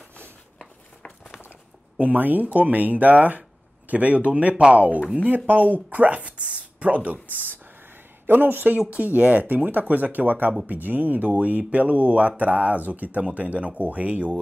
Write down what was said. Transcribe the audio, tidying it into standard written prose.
Uma encomenda que veio do Nepal, Nepal Crafts Products. Eu não sei o que é, tem muita coisa que eu acabo pedindo e pelo atraso que estamos tendo no correio,